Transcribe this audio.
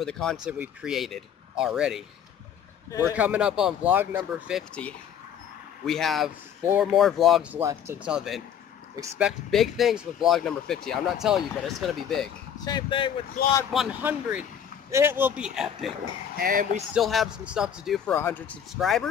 For the content we've created already. We're coming up on vlog number 50. We have 4 more vlogs left until then. Expect big things with vlog number 50. I'm not telling you, but it's going to be big. Same thing with vlog 100. It will be epic. And we still have some stuff to do for 100 subscribers.